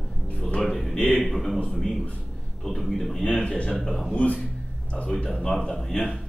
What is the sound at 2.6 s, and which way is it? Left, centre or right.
Speech, centre.